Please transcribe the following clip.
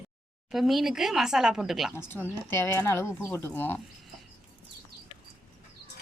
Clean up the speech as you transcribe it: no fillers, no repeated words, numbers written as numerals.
இப்போ மீனுக்கு மசாலா போட்டுக்கலாம். ஃபஸ்ட்டு வந்து தேவையான அளவு உப்பு போட்டுக்குவோம்.